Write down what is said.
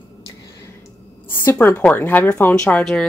Super important. Have your phone charger.